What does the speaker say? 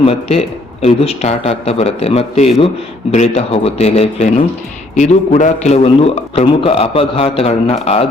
ಮತ್ತೆ ಇದು ಸ್ಟಾರ್ಟ್ ಆಗ್ತಾ ಬರುತ್ತೆ, ಮತ್ತೆ ಇದು ಬೆಳೀತಾ ಹೋಗುತ್ತೆ ಲೈಫ್ ಲೈನು. ಇದು ಕೂಡ ಕೆಲವೊಂದು ಪ್ರಮುಖ ಅಪಘಾತಗಳನ್ನು.